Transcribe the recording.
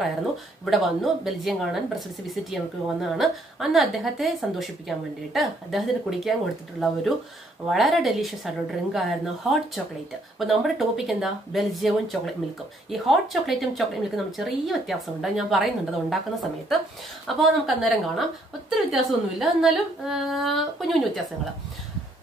ആയിരുന്നു. ഇവിടെ വന്നു ബെൽജിയം കാണാൻ, ബ്രസൽസ് വിസിറ്റ് ചെയ്യാൻ വന്നതാണ്. അന്ന് അദ്ദേഹത്തെ സന്തോഷിപ്പിക്കാൻ വേണ്ടിയിട്ട് അദ്ദേഹത്തിന് കുടിക്കാൻ കൊടുത്തിട്ടുള്ള ഒരു വളരെ ഡെലീഷ്യസ് ആയിട്ടുള്ള ഡ്രിങ്ക് ആയിരുന്നു ഹോട്ട് ചോക്ലേറ്റ്. അപ്പോൾ നമ്മുടെ ടോപ്പിക് എന്താ? ബെൽജിയവും ചോക്ലേറ്റ് മിൽക്കും. ഈ ഹോട്ട് ചോക്ലേറ്റും ചോക്ലേറ്റ് മിൽക്കും നമ്മൾ ചെറിയ വ്യത്യാസമുണ്ട്, ഞാൻ പറയുന്നുണ്ട് അത് ഉണ്ടാക്കുന്ന സമയത്ത്. അപ്പോൾ നമുക്ക് അന്നേരം കാണാം. ഒത്തിരി വ്യത്യാസമൊന്നുമില്ല, എന്നാലും കുഞ്ഞു കുഞ്ഞു വ്യത്യാസങ്ങൾ.